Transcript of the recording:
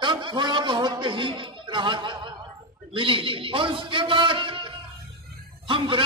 तब थोड़ा बहुत कहीं राहत मिली। और उसके बाद हम।